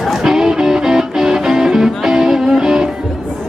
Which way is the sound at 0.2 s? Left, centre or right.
Centre.